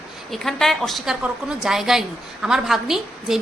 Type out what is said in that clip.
এখানটায় অস্বীকার করার কোনো জায়গাই নেই। আমার ভাগ্নি যে।